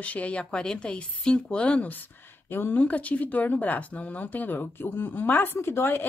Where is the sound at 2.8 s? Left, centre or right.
Left.